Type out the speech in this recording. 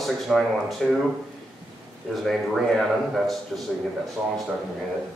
6912 is named Rhiannon. That's just so you get that song stuck in your head.